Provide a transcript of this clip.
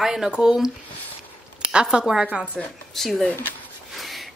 Nicole. I fuck with her content. She lit.